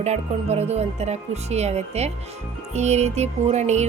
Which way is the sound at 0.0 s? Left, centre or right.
Right.